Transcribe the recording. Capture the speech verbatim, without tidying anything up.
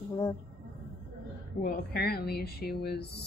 Blood. Well, apparently she was.